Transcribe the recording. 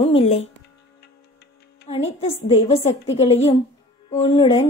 இல்லை. அனைத்து தெய்வ சக்திகளையும் உன்னுடன்.